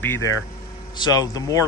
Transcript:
Be there. So the more